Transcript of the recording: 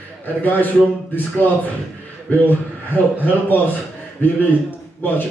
And guys from this club will help us really much.